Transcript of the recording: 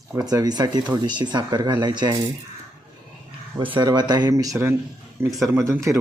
व चवीसाठी थोडीशी साखर घालायची आहे व सर्व आता हे मिश्रण मिक्सरमधून फिरवून.